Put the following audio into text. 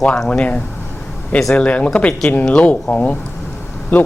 วางวะเนี่ย ไอ้เสือเหลืองมันก็ไปกินลูกของ